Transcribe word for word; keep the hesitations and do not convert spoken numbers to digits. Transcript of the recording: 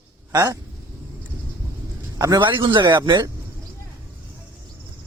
হ্যাঁ, আপনার বাড়ি কোন জায়গায় আপনার?